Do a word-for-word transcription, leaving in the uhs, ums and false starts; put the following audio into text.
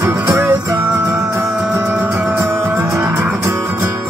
To prison.